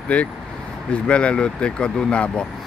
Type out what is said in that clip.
És belelőtték a Dunába.